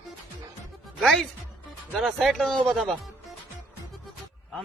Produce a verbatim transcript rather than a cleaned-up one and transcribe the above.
Guys, जरा साईडला उभा थांबा.